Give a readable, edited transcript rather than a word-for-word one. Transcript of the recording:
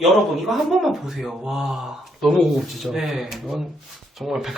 여러분 이거 한 번만 보세요. 와. 너무 고급지죠? 네. 이건 정말.